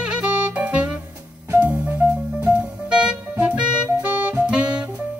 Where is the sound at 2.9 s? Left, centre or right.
Centre.